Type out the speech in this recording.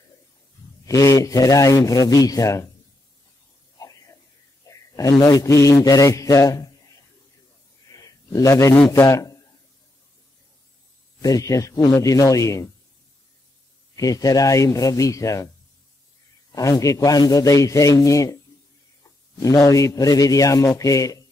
che sarà improvvisa. A noi qui interessa la venuta per ciascuno di noi, che sarà improvvisa, anche quando dai segni noi prevediamo che